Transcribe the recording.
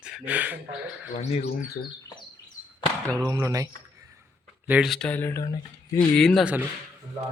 ఇవన్నీ రూమ్స్. ఇట్లా రూమ్లు ఉన్నాయి, లేడీస్ టాయిలెట్ ఉన్నాయి. ఇది ఏంది అసలు?